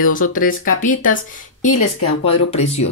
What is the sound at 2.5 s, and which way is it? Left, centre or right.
Speech, centre.